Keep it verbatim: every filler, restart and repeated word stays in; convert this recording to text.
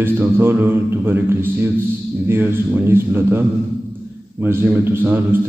Στον θόλο του παρεκκλησίου της Ιδίας Μονής Βλατάδων, μαζί με τους άλλους.